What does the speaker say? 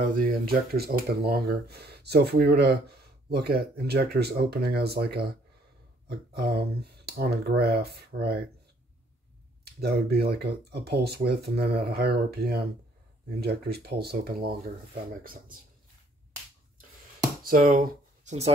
The injectors open longer. So if we were to look at injectors opening as like a on a graph, right, that would be like a pulse width, and then at a higher RPM, the injectors pulse open longer, if that makes sense. So since